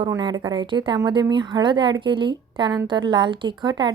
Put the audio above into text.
करून ॲड करायचे. त्यामध्ये मी हळद ॲड केली, त्यानंतर लाल तिखट ॲड.